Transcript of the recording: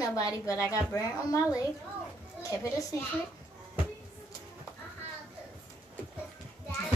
Nobody, but I got burnt on my leg. Kept it a secret.